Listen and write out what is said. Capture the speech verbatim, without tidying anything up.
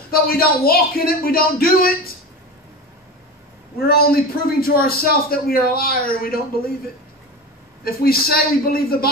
but we don't walk in it, we don't do it, we're only proving to ourselves that we are a liar and we don't believe it. If we say we believe the